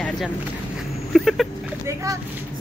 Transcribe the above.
यार, चलो। देखा।